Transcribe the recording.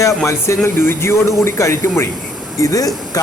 മത്സ്യങ്ങൾ രുചിയോടുകൂടി കഴിക്കുമ്പോഴേ ഇത്.